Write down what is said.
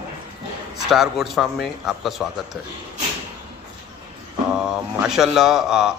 Star goats farm में आपका स्वागत है। माशाल्लाह।